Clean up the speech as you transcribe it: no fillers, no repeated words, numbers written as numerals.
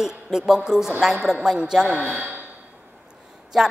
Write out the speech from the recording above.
ដូចបងគ្រូសំដែងព្រឹកមិញអញ្ចឹង។ ចា។